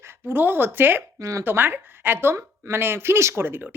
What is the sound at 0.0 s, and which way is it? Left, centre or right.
Speech, right.